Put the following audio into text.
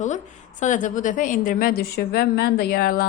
Olur. Sadəcə bu dəfə endirimə düşüb və mən də yararlandım.